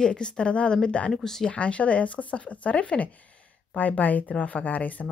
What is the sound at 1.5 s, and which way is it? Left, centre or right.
Speech, left.